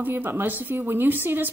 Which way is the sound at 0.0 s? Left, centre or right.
Right.